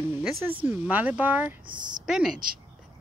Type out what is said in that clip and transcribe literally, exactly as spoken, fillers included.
This is Malabar spinach.